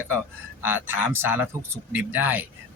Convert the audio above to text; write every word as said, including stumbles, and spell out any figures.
ก็อ่าถามสารทุกข์สุขดิบได้